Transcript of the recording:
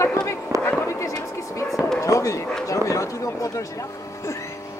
Takový ty římský svíce. Jovi, já ti to podržím.